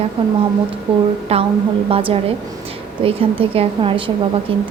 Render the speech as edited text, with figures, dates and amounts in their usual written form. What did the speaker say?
এখন Mohammadpur town hall বাজারে। তো এখান থেকে এখন আরিশার বাবা কিনতে।